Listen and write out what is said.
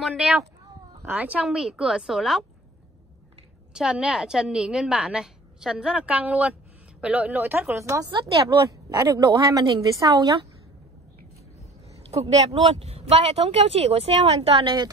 Mondeo. Đấy, trang bị cửa sổ lóc. Trần này ạ, trần nỉ nguyên bản này, trần rất là căng luôn. Phải nội thất của nó rất đẹp luôn. Đã được độ hai màn hình phía sau nhá. Cực đẹp luôn. Và hệ thống keo chỉ của xe hoàn toàn là hệ